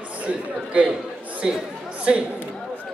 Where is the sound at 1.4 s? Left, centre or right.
Centre.